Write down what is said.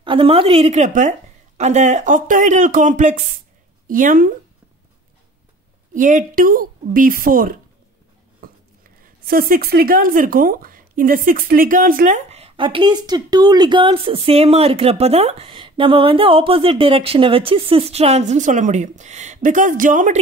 அந்த மாதிரி இருக்கிறப்ப அந்த octahedral complex M A2B4, so 6 ligands இருக்கும். இந்த 6 லிகான்ஸில் at least 2 ligands சேமாக இருக்கிறப்ப தான் நம்ம வந்து ஆப்போசிட் டிரெக்ஷனை வச்சு சிஸ் டிரான்ஸ்னு சொல்ல முடியும். Because geometry.